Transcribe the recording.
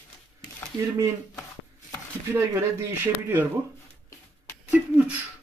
İrmiğin tipine göre değişebiliyor bu. Tip 3.